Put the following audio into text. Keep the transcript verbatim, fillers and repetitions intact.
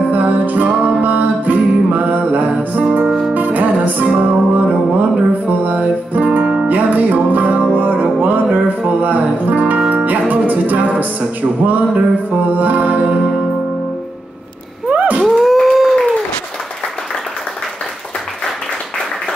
I draw might be my last. And I smile, what a wonderful life. Yeah, me oh my, what a wonderful life. Yeah, oh, to die for such a wonderful life. Woo!